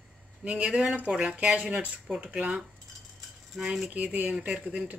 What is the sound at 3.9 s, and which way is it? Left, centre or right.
Speech, right.